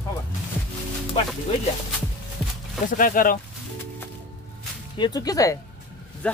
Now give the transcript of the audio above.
हो का बाटली बघितल्या, कसं काय करावं, हे चुकीचं आहे.